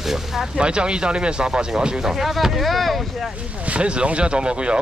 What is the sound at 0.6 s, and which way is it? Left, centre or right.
Speech, right.